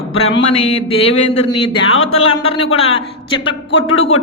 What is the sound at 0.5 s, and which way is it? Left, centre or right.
A man's voice, left.